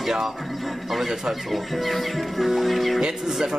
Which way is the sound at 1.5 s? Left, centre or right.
Centre.